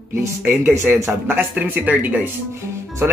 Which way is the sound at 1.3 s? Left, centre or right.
Right.